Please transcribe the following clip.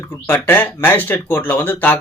உட்பட்ட மேஜிஸ்ட்ரேட் கோர்ட்ல வந்து தாக்கல்.